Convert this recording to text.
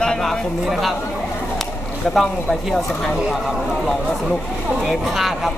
ธันวาคมนี้นะครับ ก็ต้องไปเที่ยวเซี่ยงไฮ้ของเราครับรับรองว่าสนุกเกินคาดครับ